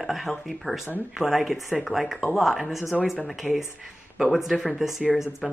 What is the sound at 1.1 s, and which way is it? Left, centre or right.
Speech, centre.